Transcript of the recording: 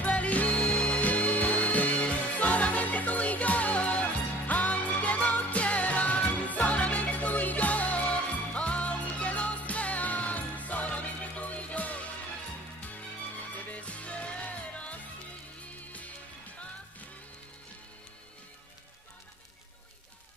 Feliz. Solamente tú y yo, aunque no quieran, solamente tú y yo, aunque nos vean, solamente tú y yo. Debe ser así, así. Solamente tú y yo.